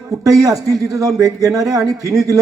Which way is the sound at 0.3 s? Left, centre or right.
Right.